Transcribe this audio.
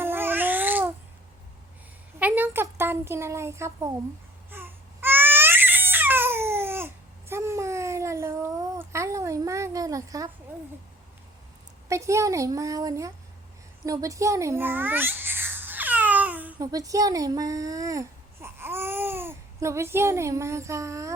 อะไรลูก ไอ้น้องกัปตันกินอะไรครับผม ทำไมล่ะลูก อร่อยมากเลยเหรอครับ ไปเที่ยวไหนมาวันเนี้ย หนูไปเที่ยวไหนมาลูก หนูไปเที่ยวไหนมา หนูไปเที่ยวไหนมาครับ